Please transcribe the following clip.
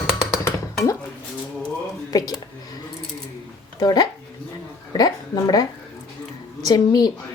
ഒന്ന് വയ്ക്കുക. ഇതോടെ ഇവിടെ നമ്മുടെ ചെമ്മീൻ.